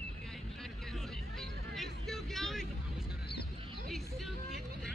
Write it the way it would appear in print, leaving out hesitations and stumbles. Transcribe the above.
He's still going. He's still kicking.